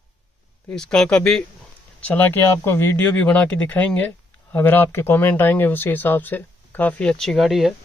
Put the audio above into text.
तो इसका कभी चला के आपको वीडियो भी बना के दिखाएंगे, अगर आपके कमेंट आएंगे उसी हिसाब से। काफ़ी अच्छी गाड़ी है।